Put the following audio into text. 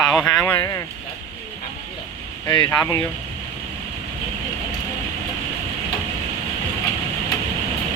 ากเอาหางมานะ เฮ้ยถามมึงอยู่